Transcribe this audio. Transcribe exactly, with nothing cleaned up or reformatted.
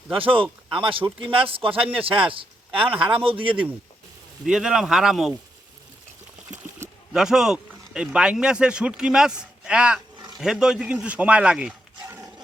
দর্শক, আমার শুটকি মাছ কষাই নিয়ে শেষ, এখন হারামৌ দিয়ে দিমু। দিয়ে দিলাম হারামৌ। দর্শক, এই বাইং মাছের শুটকি মাছ হেদ হইতে কিন্তু সময় লাগে।